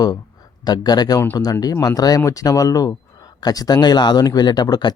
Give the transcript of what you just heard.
దగ్గరగా ఉంటుందండి. మంత్రాలయం వచ్చిన వాళ్ళు ఖచ్చితంగా ఇలా ఆదోనికి వెళ్ళేటప్పుడు.